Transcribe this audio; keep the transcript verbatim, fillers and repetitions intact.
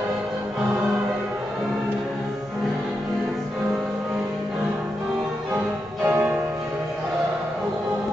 (no speech)